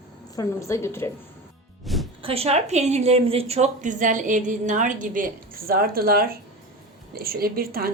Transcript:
Fırınımıza götürelim. Kaşar peynirlerimizi çok güzel eridi, nar gibi kızardılar. Ve şöyle bir tane.